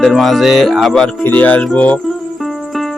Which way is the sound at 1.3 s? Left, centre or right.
Left.